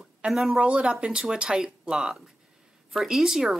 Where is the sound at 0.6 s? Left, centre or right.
Right.